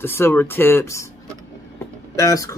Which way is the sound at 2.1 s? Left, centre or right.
Centre.